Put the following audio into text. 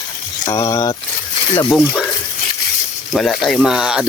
At labong. Wala tayong.